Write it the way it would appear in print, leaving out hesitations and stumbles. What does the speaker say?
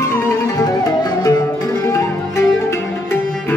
(no speech)